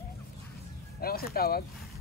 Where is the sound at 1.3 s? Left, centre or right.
Left.